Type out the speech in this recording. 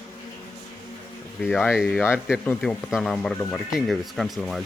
இப்படி 1831ஆம் வருடம் வரைக்கும் இங்கே விஸ்கான்சின்.